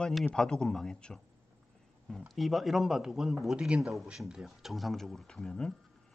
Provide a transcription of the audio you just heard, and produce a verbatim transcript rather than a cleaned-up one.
이미 바둑은 망했죠. 음, 이 바, 이런 바둑은 못 이긴다고 보시면 돼요. 정상적으로 두면은.